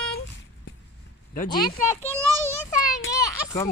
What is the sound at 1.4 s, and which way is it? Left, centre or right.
A child's voice, centre.